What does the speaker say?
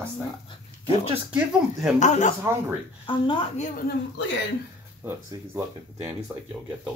Just give him. Look, he's hungry. I'm not giving him. Look at him. Look, see, he's looking at Dan. He's like, yo, get those.